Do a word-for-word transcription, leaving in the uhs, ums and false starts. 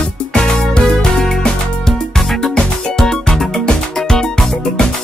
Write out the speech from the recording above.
(no speech)